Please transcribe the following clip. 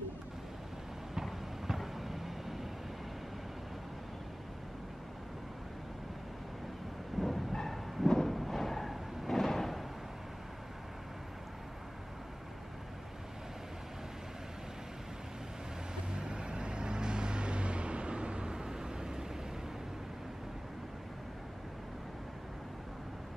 (no speech)